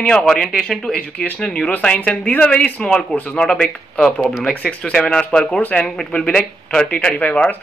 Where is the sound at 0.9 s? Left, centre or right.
Left.